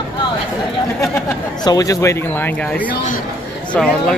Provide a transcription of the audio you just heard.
So we're just waiting in line, guys. So look.